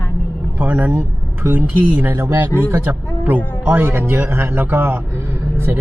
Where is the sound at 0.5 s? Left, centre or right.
Right.